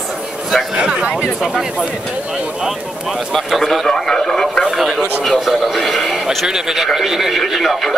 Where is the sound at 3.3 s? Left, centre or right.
Centre.